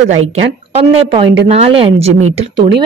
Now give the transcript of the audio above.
തയ്ക്കാൻ 1.45 മീറ്റർ തുണി.